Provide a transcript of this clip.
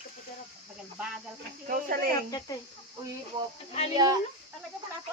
Bagal-bagal kasi. Ikaw, Saling. Uy, Ano? Talaga pala.